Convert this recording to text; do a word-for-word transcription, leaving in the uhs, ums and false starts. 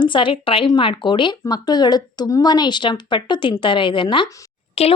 ಒಂದು ಸಾರಿ ಟ್ರೈ ಮಾಡಿಕೊಡಿ, ಮಕ್ಕಳುಗಳು ತುಂಬಾ ಇಷ್ಟಪಟ್ಟು ತಿಂತಾರೆ ಇದನ್ನು. ಕೆಲವು.